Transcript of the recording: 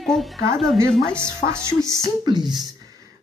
Ficou cada vez mais fácil e simples.